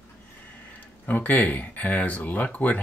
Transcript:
Okay, as luck would